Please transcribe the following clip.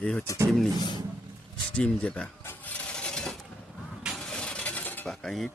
এই হচ্ছে chimney, steam যেটা, পাকা ইট।